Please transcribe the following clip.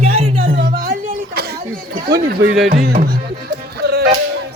Carrot அல்வாவா அள்ளி அள்ளி தர, அள்ளி அள்ளி. போனி போயிடாடி.